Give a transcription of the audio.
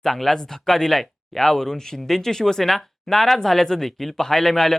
चांगलाच धक्का दिलाय. यावरून शिंदेची शिवसेना नाराज झाल्याचं देखील पाहायला मिळालं.